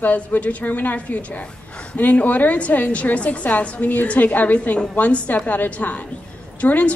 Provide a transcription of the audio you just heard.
Would determine our future. And in order to ensure success, we need to take everything one step at a time. Jordan.